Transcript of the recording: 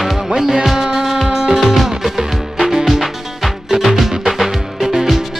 N'wanyana.